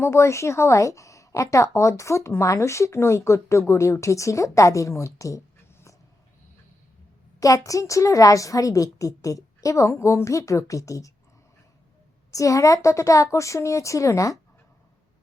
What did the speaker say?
সমবয়সী হওয়ায় একটা অদ্ভুত মানসিক নৈকট্য গড়ে উঠেছিল তাদের মধ্যে। ক্যাথরিন ছিল রাশভারী ব্যক্তিত্বের এবং গম্ভীর প্রকৃতির। চেহারা ততটা আকর্ষণীয় ছিল না।